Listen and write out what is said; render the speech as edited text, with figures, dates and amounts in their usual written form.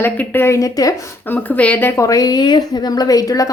ഇട്ട് കഴിഞ്ഞിട്ട് നമുക്ക് വേദന കുറേ നമ്മൾ വെയിറ്റുള്ള.